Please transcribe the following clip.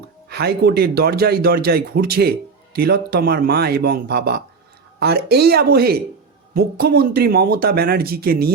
হাইকোর্টের দরজায় দরজায় ঘুরছে তিলোত্তমার মা এবং বাবা। আর এই আবহে মুখ্যমন্ত্রী মমতা ব্যানার্জিকে নিয়ে।